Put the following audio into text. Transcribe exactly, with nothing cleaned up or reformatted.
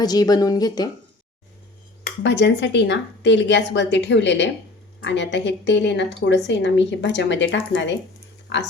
भजी बनवून घेते. भज्यांसाठी ना तेल गॅसवरती ठेवलेले आणि आता हे तेल आहे ना थोडंसं आहे ना मी हे भज्यामध्ये टाकणार आहे. असं.